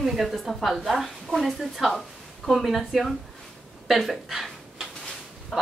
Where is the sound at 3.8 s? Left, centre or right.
Centre.